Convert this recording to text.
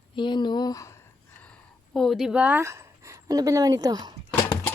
Ayan oh. Oh, di ba? Ano ba naman ito?